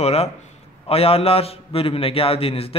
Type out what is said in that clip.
Sonra ayarlar bölümüne geldiğinizde.